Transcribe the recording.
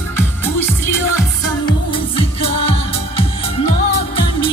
Пусть льется музыка нотами.